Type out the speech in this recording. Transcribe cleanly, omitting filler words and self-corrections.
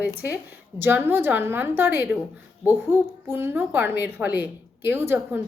হয়েছে, জন্ম জন্মান্তরেরও বহু পুণ্যকর্মের ফলে কেউ যখন।